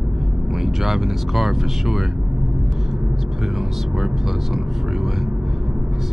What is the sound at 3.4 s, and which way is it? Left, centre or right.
Speech, centre.